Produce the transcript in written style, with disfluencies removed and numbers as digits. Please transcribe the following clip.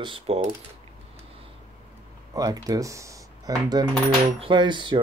This bolt like this, and then you place your